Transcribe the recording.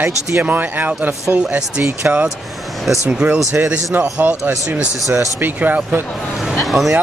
HDMI out and a full SD card. There's some grills here. This is not hot. I assume this is a speaker output. On the